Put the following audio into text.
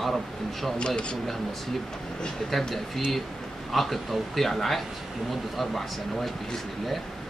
العرب إن شاء الله يكون لها النصيب تبدأ فيه عقب توقيع العقد لمدة 4 سنوات بإذن الله.